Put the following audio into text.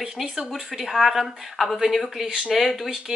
Nicht so gut für die Haare, aber wenn ihr wirklich schnell durchgeht,